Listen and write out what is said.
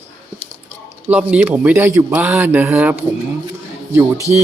รอบนี้ผมไม่ได้อยู่บ้านนะฮะ ผม อยู่ที่